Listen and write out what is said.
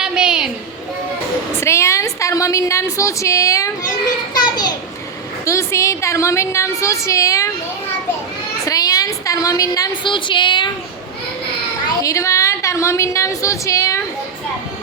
બેન. શ્રેયાંશ, તાર મમ્મીનું નામ શું છે? તુલસી, તાર મમ્મીનું નામ શું છે? શ્રેયાંશ, તાર મમ્મીનું નામ શું છે? હિરવા, તાર મમ્મીનું નામ શું છે?